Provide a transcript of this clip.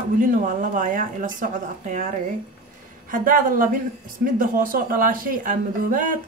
Welina waa labayaa, ila socda akhyaare. Haddaadan labin, midda hoosoo dhalaashay aa madoobaad.